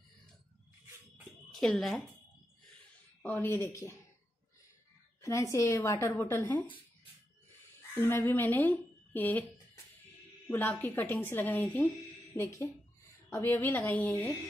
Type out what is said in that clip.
खिल रहा है। और ये देखिए फ्रेंड्स, ये वाटर बोतल है, इनमें भी मैंने ये गुलाब की कटिंग्स लगाई थी। देखिए अभी अभी लगाई हैं ये।